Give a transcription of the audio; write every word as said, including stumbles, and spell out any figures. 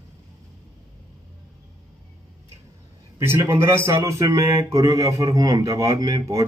पिछले पंद्रह सालों से मैं कोरियोग्राफर हूं अहमदाबाद में। बहुत।